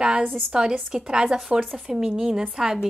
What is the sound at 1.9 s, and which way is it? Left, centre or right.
Speech, centre.